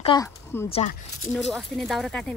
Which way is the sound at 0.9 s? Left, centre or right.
Left.